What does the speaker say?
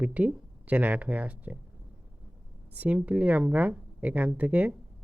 Generate হয়ে আসছে। Simply আমরা এখান থেকে।